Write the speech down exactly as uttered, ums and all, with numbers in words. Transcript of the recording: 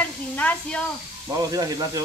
Al gimnasio. Vamos a ir al gimnasio.